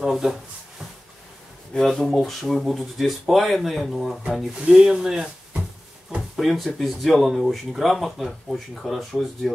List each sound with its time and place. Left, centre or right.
0.0 s speech: centre
1.7 s speech: centre
4.6 s speech: centre
6.3 s speech: centre